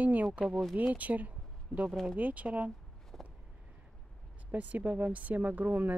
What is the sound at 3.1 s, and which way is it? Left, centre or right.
Vehicle, centre.